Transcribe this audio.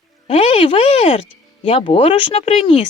Ей, верть, я борошно приніс.